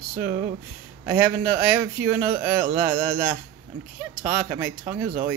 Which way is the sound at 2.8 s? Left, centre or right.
Right.